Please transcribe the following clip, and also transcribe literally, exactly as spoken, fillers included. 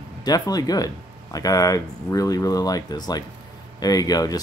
Definitely good. Like, I really, really like this. Like, there you go. Just